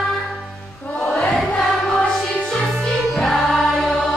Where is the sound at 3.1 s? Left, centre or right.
Centre.